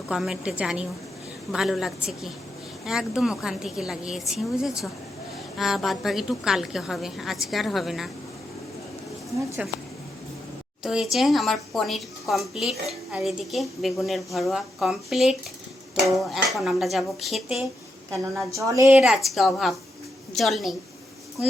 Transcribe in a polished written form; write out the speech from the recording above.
কমেন্টে জানিও ভালো লাগছে কি। একদম ওখান থেকে লাগিয়েছি, বুঝেছো? বাদ বাকিটুকু কালকে হবে, আজকে আর হবে না, বুঝেছো? তো এই যে আমার পনির কমপ্লিট, আর এদিকে বেগুনের ভরোয়া কমপ্লিট। তো এখন আমরা যাব খেতে, কেননা জলের আজকে অভাব, জল নেই।